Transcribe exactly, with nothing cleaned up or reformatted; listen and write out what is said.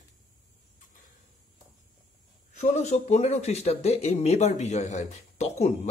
ষোলোশো পনেরো খ্রিস্টাব্দে এই মেবার বিজয় হয়। তখন।